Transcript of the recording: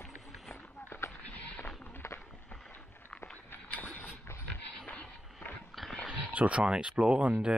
So we'll try and explore and